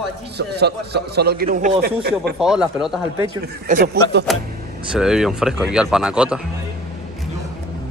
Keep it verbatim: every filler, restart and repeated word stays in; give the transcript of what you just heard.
So, so, so, solo quiero un juego sucio, por favor, las pelotas al pecho, esos puntos. Se ve bien fresco aquí al panacota.